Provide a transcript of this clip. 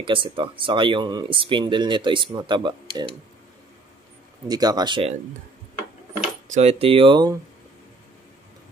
Kasi to. Saka yung spindle nito is mataba. Ayan. Hindi kakasya yan. So, ito yung